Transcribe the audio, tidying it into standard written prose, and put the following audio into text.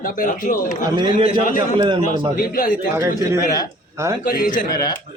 70 లక్షలు. వాళ్ళు ఏం చేశారో చెప్పలేదండి మరి మాకు. మాకైతే తెలియదు. ఆ? ఎంక్వైరీ చేశారు.